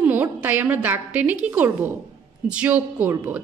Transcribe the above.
মোট, তাই আমরা দাগ টেনে কি করব? যোগ করব।